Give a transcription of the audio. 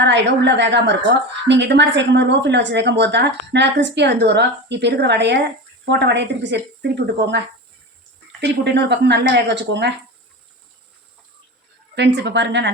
ஆகிடும், உள்ளே வேகாமல் இருக்கும். நீங்கள் இது மாதிரி சேர்க்கும் போது லோ ஃப்ளேமில் வச்சு சேர்க்கும் போது தான் நல்லா கிறிஸ்பியாக வந்து வரும். இப்போ இருக்கிற வடையை, போட்ட வடையை திருப்பி விட்டுக்கோங்க. திருப்பி விட்டு இன்னொரு பக்கம் நல்லா வேக வச்சுக்கோங்க. ஃப்ரெண்ட்ஸ், இப்போ பாருங்கள்.